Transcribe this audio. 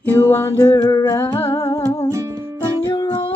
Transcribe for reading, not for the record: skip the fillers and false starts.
You wander around on your own.